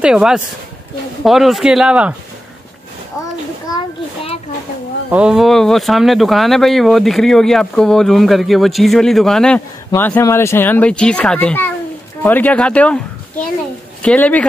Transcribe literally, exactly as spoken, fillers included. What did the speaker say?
हो बस। और उसके अलावा और दुकान की क्या खाते हो? और वो वो सामने दुकान है भाई, वो दिख रही होगी आपको, वो जूम करके, वो चीज़ वाली दुकान है, वहाँ से हमारे शयान भाई चीज़ खाते हैं। और क्या खाते हो? केले। केले भी।